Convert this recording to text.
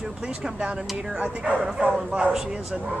Please come down and meet her. I think you're going to fall in love. She is a